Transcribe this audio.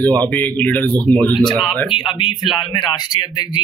जो अभी एक लीडर इस वक्त मौजूद नजर आ रहा है। आपकी अभी फिलहाल में राष्ट्रीय अध्यक्ष जी।